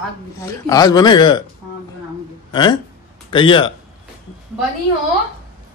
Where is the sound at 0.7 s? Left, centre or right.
Centre.